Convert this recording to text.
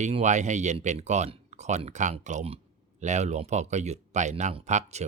ทิ้งไว้ให้เย็นเป็นก้อนค่อนข้างกลม แล้วหลวงพ่อก็หยุดไปนั่งพักเฉ